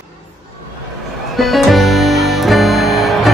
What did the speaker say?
(no speech)